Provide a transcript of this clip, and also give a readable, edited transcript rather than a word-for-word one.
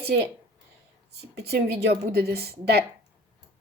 Під цим відео буде десь.